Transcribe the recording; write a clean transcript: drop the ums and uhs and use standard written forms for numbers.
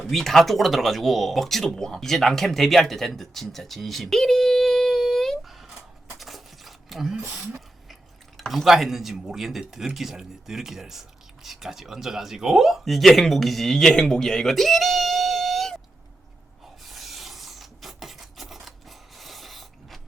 위 다 쪼그라들어가지고 먹지도 못함. 이제 남캠 데뷔할 때 된 듯. 진짜 진심. 누가 했는지 모르겠는데 더럽게 잘했네. 더럽게 잘했어. 김치까지 얹어가지고 이게 행복이지. 이게 행복이야 이거. 띠리.